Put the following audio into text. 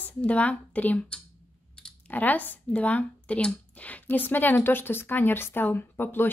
Два, три. Раз, два, три. Несмотря на то, что сканер стал по площади